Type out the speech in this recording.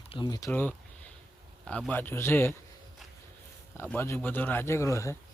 તો મિત્રો, આ બાજુ છે, આ બાજુ બધો રાજગરો છે.